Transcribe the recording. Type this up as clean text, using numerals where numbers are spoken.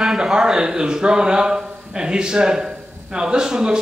To harvest, it was growing up, and he said, now this one looks